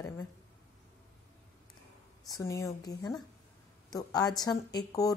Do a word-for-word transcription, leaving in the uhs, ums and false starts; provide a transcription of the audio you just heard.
बारे में सुनी होगी, है ना। तो आज हम एक और।